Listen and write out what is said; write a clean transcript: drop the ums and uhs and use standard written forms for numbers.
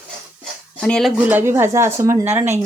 आणि याला गुलाबी भाजा असं म्हणणार नाही.